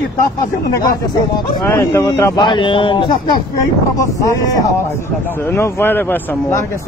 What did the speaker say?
Tá fazendo negócio dele. Ah, eu tava trabalhando. Isso é até feio pra você, rapaz. Eu não vou levar essa moto.